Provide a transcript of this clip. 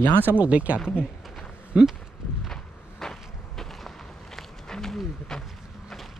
यहाँ से हम लोग देख के आते हैं।